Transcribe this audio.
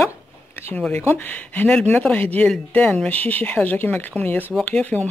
باش نوريكم هنا البنات راه ديال الدان، ماشي شي حاجة كما قلت لكم هي سواقيه فيهم.